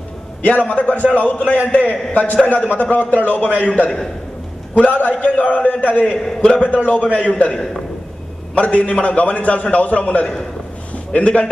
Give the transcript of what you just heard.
ఇవాళ మత ఘర్షణలు అవుతున్నాయి అంటే ఖచ్చితంగా అది మత ప్రవక్తల లోపమే అయి ఉంటుంది. కులాలు ఐక్యం కావాలి అంటే అది కుల పెద్దల లోపమే అయి ఉంటుంది. మరి దీన్ని మనం గమనించాల్సిన అవసరం ఉన్నది. ఎందుకంటే